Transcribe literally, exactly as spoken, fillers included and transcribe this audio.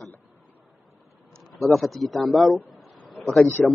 Bagafata igitambaro bakagishyira.